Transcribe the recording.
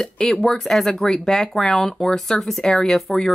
It works as a great background or surface area for your